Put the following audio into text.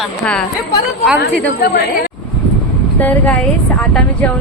हा, आमची इथं पूजा आहे. तर गाईस, आता मी जेवण.